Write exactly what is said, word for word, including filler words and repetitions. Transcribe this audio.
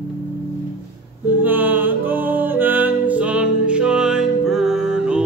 The golden sunshine vernal.